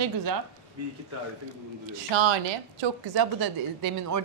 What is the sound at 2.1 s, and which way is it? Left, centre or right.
Speech, right.